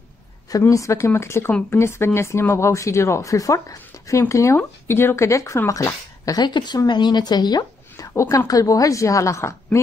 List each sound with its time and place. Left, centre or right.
0.5 s speech: left
6.4 s a woman's voice: left
8.1 s speech: left